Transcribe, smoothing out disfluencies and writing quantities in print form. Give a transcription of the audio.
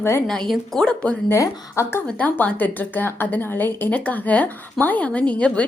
நான் என் கூட பிறந்த அக்காவை தான் பார்த்துட்டு இருக்கேன். அதனால எனக்காக மாயாவை நீங்கள்